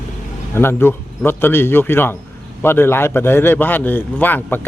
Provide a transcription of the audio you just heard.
อันนั้นอยู่ลอตเตอรี่อยู่พี่น้อง ว่าได้หลายปานใดได้บ้านได้ว่างปากกา